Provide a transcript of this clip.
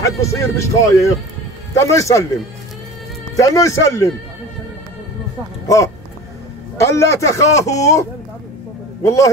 بصير مش خايف، تنه يسلم، تنه يسلم. ها، ألا تخافوا والله.